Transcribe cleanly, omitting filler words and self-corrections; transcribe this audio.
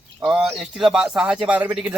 एसटीला 6चे 12 रुपये तिकीट.